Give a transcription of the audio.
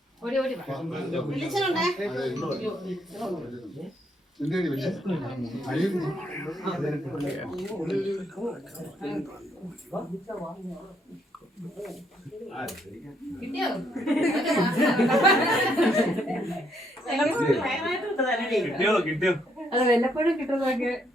ഓടി ഓടി വാ. കിട്ടിയോ? കിട്ടിയോ കിട്ടിയോ? അത് വല്ലപ്പോഴും കിട്ടുന്നതൊക്കെ.